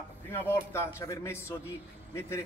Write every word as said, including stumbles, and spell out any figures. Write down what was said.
Prima volta ci ha permesso di mettere